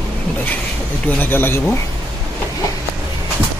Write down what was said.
এইটো এনেকৈ লাগিব।